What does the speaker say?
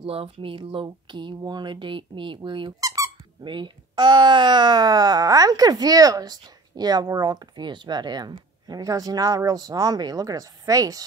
Love me, Loki. Wanna date me? Will you? Me? I'm confused. Yeah, we're all confused about him. Because he's not a real zombie. Look at his face.